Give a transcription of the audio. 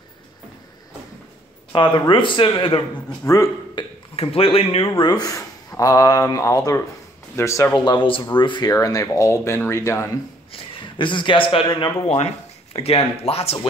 The roof, completely new roof. There's several levels of roof here, and they've all been redone. This is guest bedroom number 1. Again, lots of